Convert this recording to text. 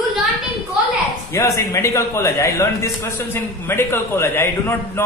You learned in college? Yes, in medical college. I learned these questions in medical college. I do not know.